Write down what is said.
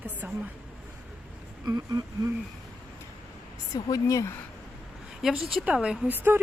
Те саме. Сьогодні я вже читала його історію.